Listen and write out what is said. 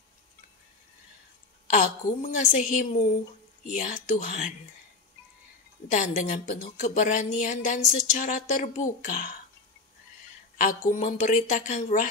Aku mengasihimu, ya Tuhan. Dan dengan penuh keberanian dan secara terbuka, aku memberitakan.